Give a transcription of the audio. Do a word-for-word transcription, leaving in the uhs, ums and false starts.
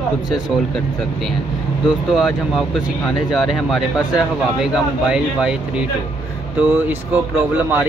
खुद से सोल्व कर सकते हैं। दोस्तों, आज हम आपको सिखाने जा रहे हैं, हमारे पास है हुआवे का mobile Y three to. तो इसको प्रॉब्लम आ रही।